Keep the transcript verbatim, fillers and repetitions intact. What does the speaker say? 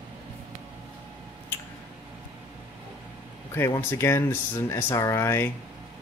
Okay, once again, this is an S R I.